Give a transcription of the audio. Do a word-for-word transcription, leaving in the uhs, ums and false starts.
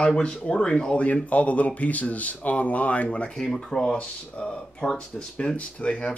I was ordering all the all the little pieces online when I came across uh, Parts Dispensed. They have